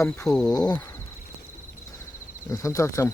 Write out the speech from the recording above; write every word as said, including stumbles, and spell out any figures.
점프 선착장.